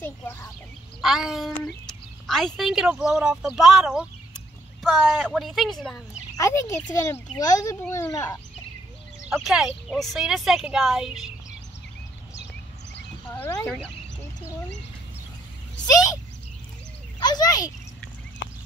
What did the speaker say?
Think will happen? I think it'll blow it off the bottle, but what do you think is gonna happen? I think it's gonna blow the balloon up. Okay, we'll see in a second, guys. All right. Here we go. 3, 2, 1. See? I was right.